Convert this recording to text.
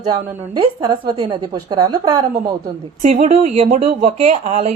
జామున నుండి సరస్వతీ నది పుష్కరాలు ప్రారంభమవుతుంది. శివుడు, యముడు ఒకే ఆలయం.